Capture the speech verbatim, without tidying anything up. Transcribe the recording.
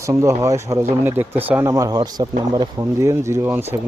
পছন্দ হয়, সরজমিনে দেখতে চান, আমার হোয়াটসঅ্যাপ নাম্বারে ফোন দিন, zero one seven.